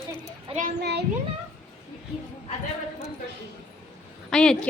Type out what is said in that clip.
અરે, અમે આવી ને. અહીંયા જ.